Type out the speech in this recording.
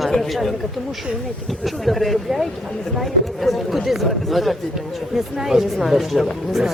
Начальника, тому що вони такі чудо виробляють, а не знають, куди звернутися. Не знають. Не знаю. Не знаю.